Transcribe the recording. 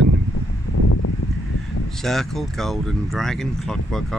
Circle, Golden Dragon, Clockwork.